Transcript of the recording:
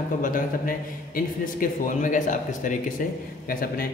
आपको बताऊँ अपने इन्फिनिक्स के फ़ोन में गैस आप किस तरीके से गैस अपने।